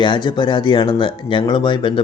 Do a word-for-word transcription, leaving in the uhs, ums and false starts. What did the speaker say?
വ്യാജ പരാതിയാണെന്ന് ഞങ്ങളുമായി ബന്ധ.